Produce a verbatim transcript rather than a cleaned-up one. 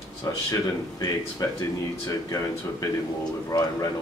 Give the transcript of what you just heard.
So I shouldn't be expecting you to go into a bidding war with Ryan Reynolds.